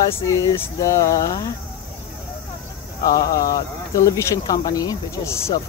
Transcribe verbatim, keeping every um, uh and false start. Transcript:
This is the uh, television company, which is uh,